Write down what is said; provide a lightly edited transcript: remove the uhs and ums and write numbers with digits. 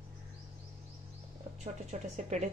अब छोटे छोटे से पेड़े।